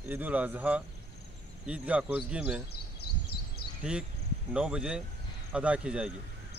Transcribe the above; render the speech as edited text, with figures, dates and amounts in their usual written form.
ईद उल अज़हा ईदगाह कोसगी में ठीक 9 बजे अदा की जाएगी।